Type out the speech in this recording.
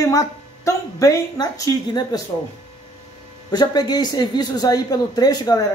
Queimar tão bem na TIG, né, pessoal? Eu já peguei serviços aí pelo trecho, galera.